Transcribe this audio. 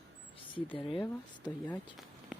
Всі дерева стоять.